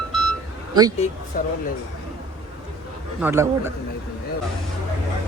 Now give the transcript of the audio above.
ఓయ్. సర్వర్ లేదు. నోట్లో కూడా. అయిపోయింది.